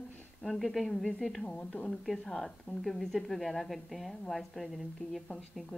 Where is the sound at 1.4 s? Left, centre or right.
Left.